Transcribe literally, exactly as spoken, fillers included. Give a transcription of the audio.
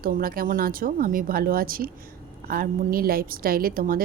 তোমরা কেমন আছো? আমি ভালো আছি। আর মুন্নি লাইফস্টাইলে তোমাদের।